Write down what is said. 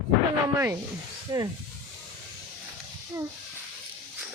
หน่อไม้